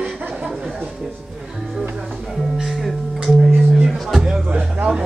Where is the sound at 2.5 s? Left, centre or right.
Centre.